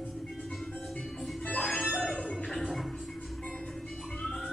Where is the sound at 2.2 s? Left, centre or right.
Centre.